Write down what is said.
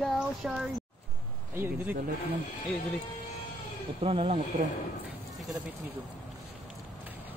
Ayo, delete. Ayo, delete. Utro na lang, utro. Sige, lapit migo.